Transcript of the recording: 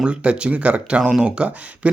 നമ്മൾ touching correct ആണോ എന്ന് നോക്കുക. പിന്നെ.